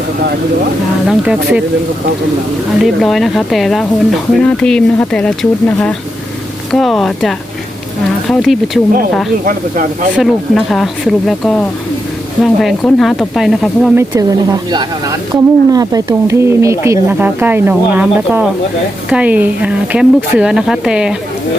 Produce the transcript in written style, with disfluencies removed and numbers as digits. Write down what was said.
หลังจากเสร็จ เรียบร้อยนะคะ แต่ละหัวหน้าทีมนะคะ แต่ละชุดนะคะ ก็จะ เข้าที่ประชุมนะคะ สรุปนะคะ สรุปแล้วก็ วางแผนค้นหาต่อไปนะคะ เพราะว่าไม่เจอนะคะ ก็มุ่งหน้าไปตรงที่มีกลิ่นนะคะ ใกล้หนองน้ำแล้วก็ใกล้แคมป์ลูกเสือนะคะ แต่